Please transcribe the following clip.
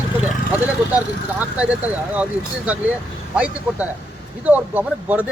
ಇರ್ತದೆ, ಮೊದಲೇ ಗೊತ್ತಾಗ್ತದೆ ಇಂಥದ್ದು ಆಗ್ತಾ ಇದೆ ಅಂತ. ಅವ್ರಿಗೆ ಇನ್ಸೂರೆನ್ಸ್ ಆಗಲಿ ಮಾಹಿತಿ ಕೊಡ್ತಾರೆ. ಇದು ಅವ್ರ ಗಮನಕ್ಕೆ ಬರದೇ.